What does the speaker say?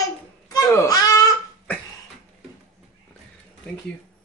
Oh. Thank you.